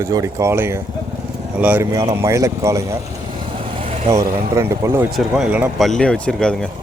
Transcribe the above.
ஜோடி காளைங்க, நல்லா அருமையான மயிலக்காளைங்க. ஒரு ரெண்டு ரெண்டு பல்லு வச்சுருக்கோம், இல்லைன்னா பல்லே வச்சுருக்காதுங்க.